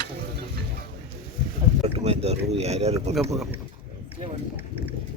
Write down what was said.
ಕಟ್ಮೈಂದವರು ಯಾರ್ಯಾರು ಬರ್ತಾರೆ.